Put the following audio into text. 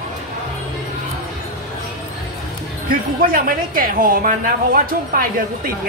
คือกูก็ยังไม่ได้แกะห่อมันนะเพราะว่าช่วงปลายเดือนกูติด